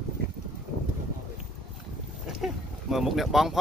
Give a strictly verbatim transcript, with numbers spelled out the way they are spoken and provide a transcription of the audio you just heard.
មើលមុខអ្នកបង។